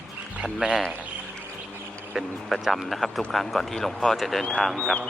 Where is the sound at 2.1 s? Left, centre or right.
Centre.